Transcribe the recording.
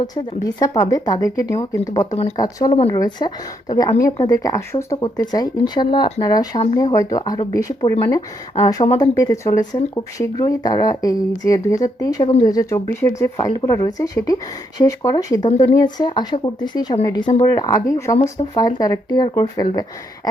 হচ্ছে ভিসা পাবে তাদেরকে নিয়েও কিন্তু বর্তমানে কাজ চলমান রয়েছে। তবে আমি আপনাদেরকে আশ্বস্ত করতে চাই, ইনশাল্লাহ আপনারা সামনে হয়তো আরও বেশি পরিমাণে সমাধান পেতে চলেছেন। খুব শীঘ্রই তারা এই যে 2023 এবং 2024-এর যে ফাইলগুলো রয়েছে সেটি শেষ করার সিদ্ধান্ত নিয়েছে। আশা করতেছি সামনে ডিসেম্বরের আগেই সমস্ত ফাইল তারা ক্লিয়ার করে ফেলবে।